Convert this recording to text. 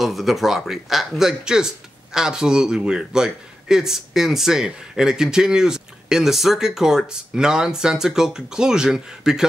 Of the property. Like, just absolutely weird. Like, it's insane. And it continues in the circuit court's nonsensical conclusion because